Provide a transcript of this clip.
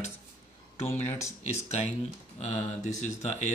2 minutes skiing. This is the air.